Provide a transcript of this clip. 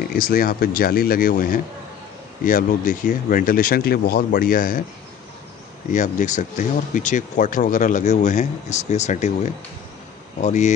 इसलिए यहाँ पे जाली लगे हुए हैं। ये आप लोग देखिए, वेंटिलेशन के लिए बहुत बढ़िया है, ये आप देख सकते हैं। और पीछे क्वार्टर वगैरह लगे हुए हैं इसके सटे हुए। और ये।